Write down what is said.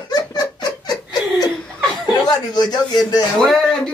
Nĩkwani kũkya kĩendee. We,